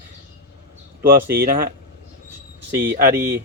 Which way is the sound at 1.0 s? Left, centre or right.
Right.